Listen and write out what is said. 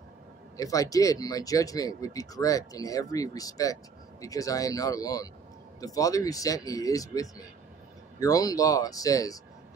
If I did, my judgment would be correct in every respect, because I am not alone. The Father who sent me is with me. Your own law says